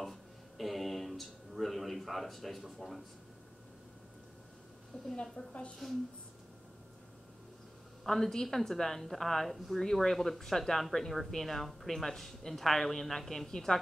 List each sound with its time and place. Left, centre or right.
0.0 s a sound: centre
5.1 s a woman's voice: centre
5.5 s a woman's voice: left
8.0 s speech: centre